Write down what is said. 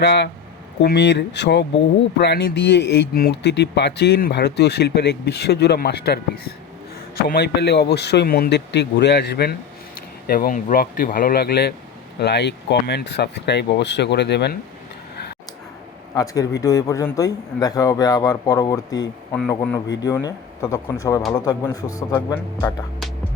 কুমির সহ বহু প্রাণী দিয়ে এই মূর্তিটি প্রাচীন ভারতীয় শিল্পের এক বিশ্বজোড়া মাস্টারপিস। সময় পেলে অবশ্যই মন্দিরটি ঘুরে আসবেন এবং ব্লগটি ভালো লাগলে like, comment, subscribe অবশ্যই করে দেবেন। আজকের ভিডিও এ পর্যন্তই। দেখা হবে আবার পরবর্তী অন্য কোনো ভিডিও নিয়ে। ততক্ষণ সবাই ভালো থাকবেন, সুস্থ থাকবেন। টাটা।